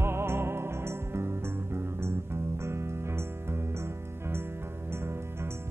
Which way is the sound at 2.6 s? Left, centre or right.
Right.